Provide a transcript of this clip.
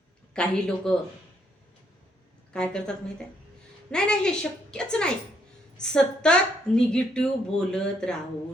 काही लोक काय करतात माहीत आहे? नाही नाही, हे शक्यच नाही, सतत निगेटिव्ह बोलत राहू.